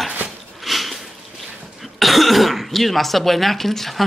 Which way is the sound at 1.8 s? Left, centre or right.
Centre.